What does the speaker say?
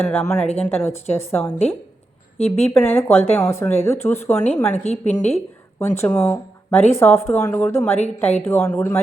తను రమ్మని అడిగాను, తను వచ్చి చేస్తూ ఉంది. ఈ బీపీ అనేది కొలత ఏం అవసరం లేదు, చూసుకొని మనకి పిండి కొంచెము మరీ సాఫ్ట్గా ఉండకూడదు, మరీ టైట్గా ఉండకూడదు.